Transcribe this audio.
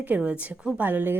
রয়েছে, খুব ভালো লেগেছে।